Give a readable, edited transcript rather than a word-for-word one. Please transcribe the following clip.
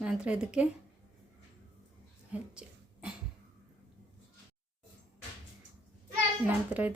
ನಂತರ ಇದಕ್ಕೆ ಹೆಚ್ಚು ನಂತರ.